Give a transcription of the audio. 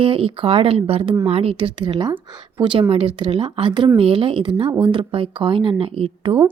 ಈ ಕಾರ್ಡಲ್ಲಿ ಬರೆದು ಮಾಡಿ ಇಟ್ಟಿರ್ತೀರಲ್ಲ, ಪೂಜೆ ಮಾಡಿರ್ತೀರಲ್ಲ, ಅದ್ರ ಮೇಲೆ ಇದನ್ನು ₹1 ಕಾಯಿನನ್ನು ಇಟ್ಟು.